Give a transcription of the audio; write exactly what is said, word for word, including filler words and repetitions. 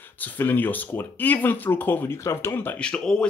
to fill in your squad. Even through COVID, you could have done that. You should always